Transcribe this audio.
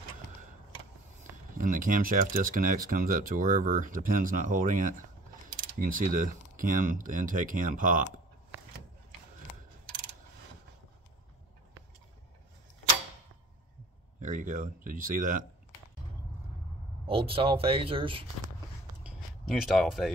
And the camshaft disconnects, comes up to wherever the pin's not holding it. You can see the intake cam pop. There you go. Did you see that? Old style phasers, new style phasers.